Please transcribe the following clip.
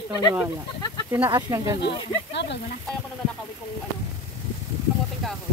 Wala. Tinaas ng gano'n. Kaya ko na nakawin kung ano, kamoting kahoy.